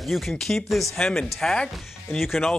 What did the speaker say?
You can keep this hem intact, and you can also